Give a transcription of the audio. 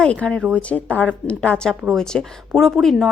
এখানে রয়েছে, তার টাচ আপ রয়েছে পুরোপুরি।